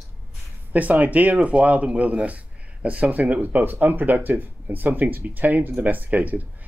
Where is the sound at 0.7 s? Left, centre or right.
Right.